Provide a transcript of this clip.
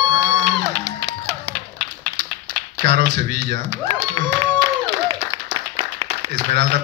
Karol Sevilla. Esmeralda.